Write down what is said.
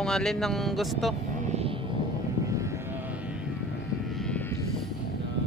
Kung alin ang gusto.